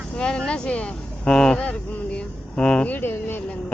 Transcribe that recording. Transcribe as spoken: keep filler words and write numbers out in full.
வேறு என்ன செய்ய? ம். தான் இருக்க முடியும். ம். வீடு எதுவுமே இல்லைங்க.